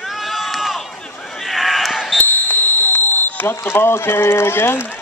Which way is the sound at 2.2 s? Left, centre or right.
Left.